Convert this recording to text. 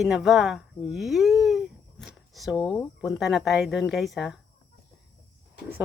Na ba? Yee! So, punta na tayo doon, guys, ha. So,